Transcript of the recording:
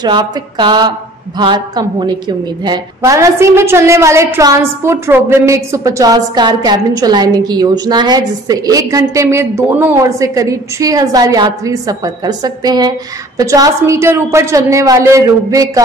Traffic का भार कम होने की उम्मीद है। वाराणसी में चलने वाले ट्रांसपोर्ट रोपवे में 150 कार कैबिन चलाने की योजना है, जिससे एक घंटे में दोनों ओर से करीब 6000 यात्री सफर कर सकते हैं। 50 मीटर ऊपर चलने वाले रोपवे का